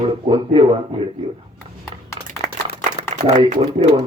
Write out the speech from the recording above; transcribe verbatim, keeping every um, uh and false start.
ಕೊಂತೇವ ಅಂತ ಹೇಳ್ತೀವಿ. ತಾಯಿ ಕೊಂತೇವ.